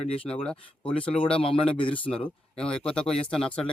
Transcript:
చేసినా కూడా పోలీసులు కూడా మమ్మల్ని బెదిరిస్తున్నారు. మేము ఎక్కువ తక్కువ చేస్తే నక్సల్.